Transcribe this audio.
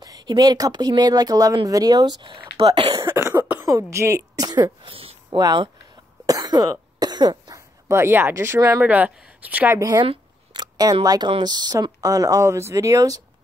He made a couple. He made like 11 videos, but oh gee, wow. But yeah, just remember to subscribe to him and like on all of his videos.